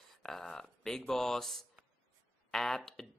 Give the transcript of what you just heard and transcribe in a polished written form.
Big Boss, apt.